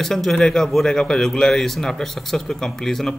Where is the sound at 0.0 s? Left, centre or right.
Centre.